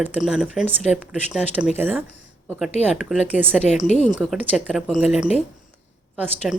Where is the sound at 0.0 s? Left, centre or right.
Centre.